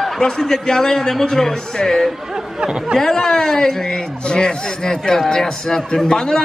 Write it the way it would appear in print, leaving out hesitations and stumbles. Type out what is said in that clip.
Prosím tě, dělej a nemudruj si. Dělej! To je děsné, to já se na to Pane.